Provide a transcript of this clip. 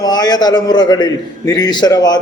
തലമുറകളിൽ നിരീശ്വരവാദി.